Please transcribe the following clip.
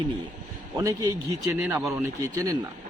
নিয়ে। অনেকেই ঘি চেনেন, আবার অনেকেই চেনেন না।